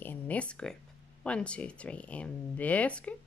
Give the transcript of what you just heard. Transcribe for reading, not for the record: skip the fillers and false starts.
In this group. 1, 2, 3 in this group.